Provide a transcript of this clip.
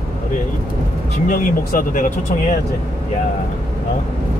우리 김영희 목사도 내가 초청해야지. 야, 어?